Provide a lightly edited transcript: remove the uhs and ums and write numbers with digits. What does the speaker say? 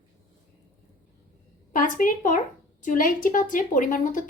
5 minute পর চুলায় একটি পাত্রে পরিমাণ মতো